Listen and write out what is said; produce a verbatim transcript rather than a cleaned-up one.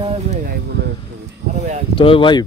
তো ভাই।